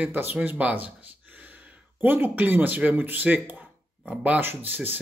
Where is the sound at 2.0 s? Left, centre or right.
Right.